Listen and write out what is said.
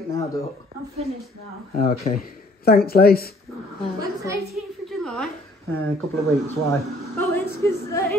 Now, Duck. I'm finished now. Okay. Thanks, Lace. When's 18th of July? A couple of weeks. Why? Oh, it's because.